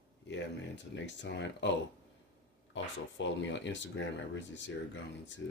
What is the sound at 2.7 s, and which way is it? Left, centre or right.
Speech, left.